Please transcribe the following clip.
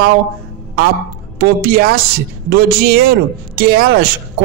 Apropriar-se do dinheiro que elas.